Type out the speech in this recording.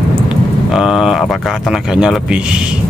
Apakah tenaganya lebih